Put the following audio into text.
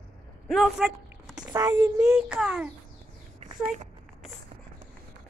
Não, sai, sai de mim, cara. Sai.